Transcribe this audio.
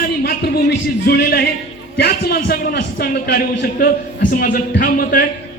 आणि मातृभूमीशी जुळलेलं आहे, त्याच माणसाकडून असं चांगलं कार्य होऊ शकतं, असं माझं ठाम मत आहे.